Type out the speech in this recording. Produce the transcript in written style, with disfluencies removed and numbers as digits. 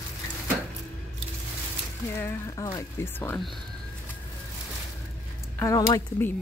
Yeah, I like this one. I don't like to be